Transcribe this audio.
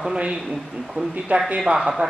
ওই খুন্তিটাকে বা হাতা।